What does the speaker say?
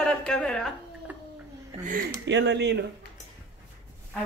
الكاميرا. يلا لينو.